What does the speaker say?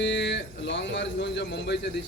Long march घेऊन ज्या मुंबईच्या दिशेने.